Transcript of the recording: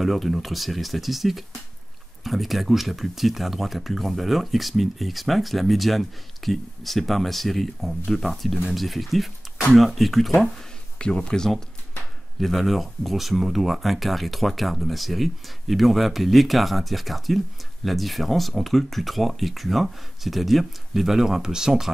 Valeur de notre série statistique, avec à gauche la plus petite et à droite la plus grande valeur, xmin et xmax, la médiane qui sépare ma série en deux parties de mêmes effectifs, Q1 et Q3, qui représentent les valeurs grosso modo à un quart et trois quarts de ma série, et bien on va appeler l'écart interquartile la différence entre Q3 et Q1, c'est-à-dire les valeurs un peu centrales.